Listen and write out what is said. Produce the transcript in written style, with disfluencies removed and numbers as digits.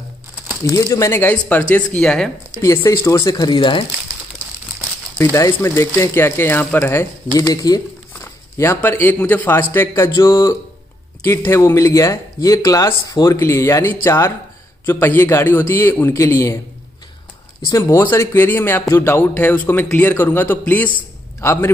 ये जो मैंने गाइस परचेज़ किया है PSI store से ख़रीदा है। इसमें देखते हैं क्या क्या यहाँ पर है। ये देखिए, यहाँ पर एक मुझे फास्टैग का जो किट है वो मिल गया है। ये क्लास 4 के लिए, यानी 4 जो पहिए गाड़ी होती है उनके लिए है। इसमें बहुत सारी क्वेरी है, मैं आप जो डाउट है उसको मैं क्लियर करूंगा, तो प्लीज़ आप मेरे।